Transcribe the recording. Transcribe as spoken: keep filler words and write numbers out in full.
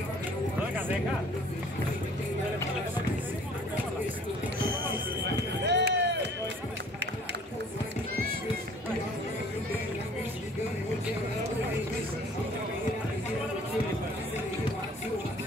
Δώδεκα δέκα.